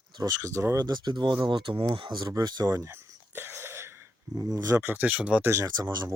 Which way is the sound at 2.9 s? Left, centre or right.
Right.